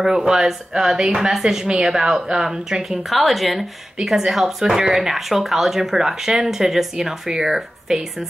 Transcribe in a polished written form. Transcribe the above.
Who it was. They messaged me about drinking collagen because it helps with your natural collagen production to just, you know, for your face and